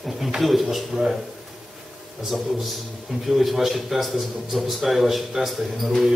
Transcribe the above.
Ну, компілить ваш проект, компілить ваші тести, запускає ваші тести, генерує.